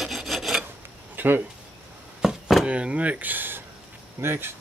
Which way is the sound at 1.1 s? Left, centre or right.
Right.